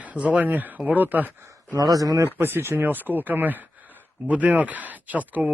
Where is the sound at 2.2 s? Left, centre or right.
Right.